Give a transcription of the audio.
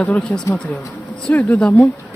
Которых я смотрела. Все, иду домой.